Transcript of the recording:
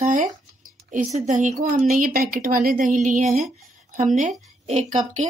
है। इस दही को हमने ये पैकेट वाले दही लिए हैं, हमने 1 कप के।